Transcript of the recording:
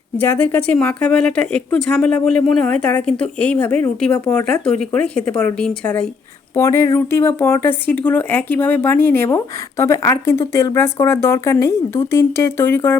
যাদের কাছে মাখা বেলাটা একটু ঝামেলা বলে মনে হয় তারা কিন্তু এইভাবে রুটি বা পরোটা তৈরি করে খেতে পারো ডিম ছাড়াই। পরের রুটি বা পরোটার সিটগুলো একইভাবে বানিয়ে নেব, তবে আর কিন্তু তেল ব্রাশ করার দরকার নেই। 2-3টে তৈরি করার।